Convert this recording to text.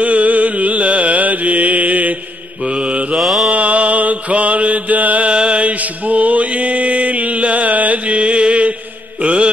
Bülbülleri, bırak kardeş bu illeri.